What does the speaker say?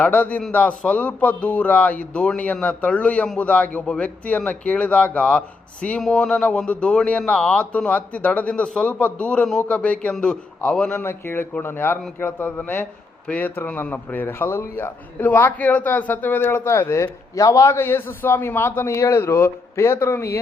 ದಡದಿಂದ ಸ್ವಲ್ಪ ದೂರ ಈ ದೋಣಿಯನ್ನು ತಳ್ಳು ಎಂಬುದಾಗಿ ಒಬ್ಬ ವ್ಯಕ್ತಿಯನ್ನು ಕೇಳಿದಾಗ, ಸೀಮೋನನ ಒಂದು ದೋಣಿಯನ್ನು ಆತನು ಹತ್ತಿ ದಡದಿಂದ ಸ್ವಲ್ಪ ದೂರ ನೂಕಬೇಕೆಂದು ಅವನನ್ನು ಕೇಳಿಕೊಂಡನು. ಯಾರನ್ನು ಕೇಳ್ತಾ ಇದ್ದಾನೆ? ಪೇತ್ರನನ್ನ ಪ್ರಿಯರೇ. ಹಲ್ಲೆಲೂಯ. ಇಲ್ಲಿ ವಾಕ್ಯ ಹೇಳ್ತಾ ಇದೆ, ಸತ್ಯವೇದ ಹೇಳ್ತಾ ಇದೆ, ಯಾವಾಗ ಯೇಸು ಸ್ವಾಮಿ ಮಾತನ್ನು ಹೇಳಿದ್ರು, ಪೇತ್ರನು.